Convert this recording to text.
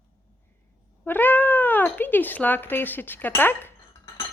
Ура! Підійшла кришечка, так?